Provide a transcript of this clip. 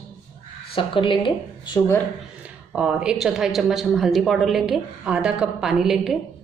शक्कर लेंगे, शुगर, और 1/4 चम्मच हम हल्दी पाउडर लेंगे, आधा कप पानी लेंगे।